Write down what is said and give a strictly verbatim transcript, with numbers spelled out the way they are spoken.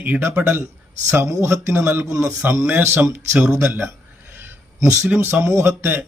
ഇടപെടൽ സമൂഹത്തിന് നൽകുന്ന സന്ദേശം ചെറുതല്ല. മുസ്ലിം സമൂഹത്തെ.